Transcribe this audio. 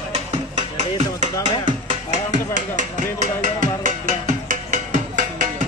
आराम से बैठ जा, रेत उड़ाई जा बाहर।